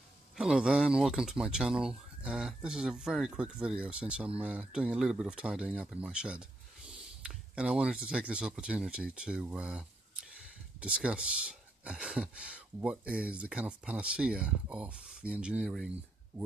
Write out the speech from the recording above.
Hello there and welcome to my channel. This is a very quick video since I'm doing a little bit of tidying up in my shed, and I wanted to take this opportunity to discuss what is the kind of panacea of the engineering